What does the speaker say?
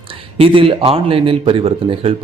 இதில் ஆன்லைனில் பரிவர்த்தனைகள்.